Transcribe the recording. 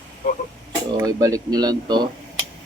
So, ibalik nyo lang to.